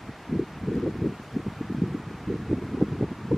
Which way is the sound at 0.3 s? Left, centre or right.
Centre.